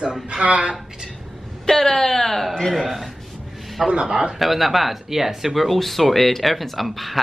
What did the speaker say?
Unpacked. Ta-da! Did it. That wasn't that bad. That wasn't that bad. Yeah, so we're all sorted. Everything's unpacked.